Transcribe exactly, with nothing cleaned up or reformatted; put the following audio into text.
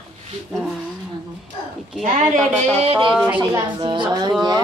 Nah, iki aku toto-toto sego.